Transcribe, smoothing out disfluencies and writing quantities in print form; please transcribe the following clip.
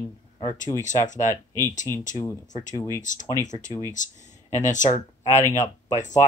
or 2 weeks after that, 18 for 2 weeks, 20 for 2 weeks, and then start adding up by